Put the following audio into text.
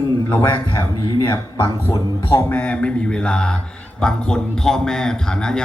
ละแวกแถวนี้เนี่ยบางคนพ่อแม่ไม่มีเวลา บางคนพ่อแม่ฐานะยาก